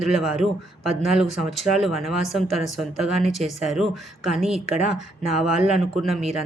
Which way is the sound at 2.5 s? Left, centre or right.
Right.